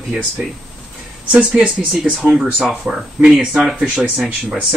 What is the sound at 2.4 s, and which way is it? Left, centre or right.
Speech, centre.